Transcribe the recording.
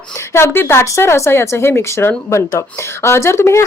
हे अगदी दाटसर असं याचं हे मिश्रण बनतं. जर तुम्ही हे